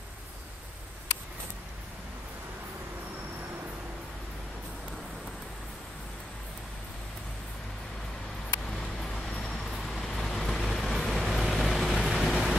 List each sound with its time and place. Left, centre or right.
9.1 s vehicle: centre
9.8 s vehicle: centre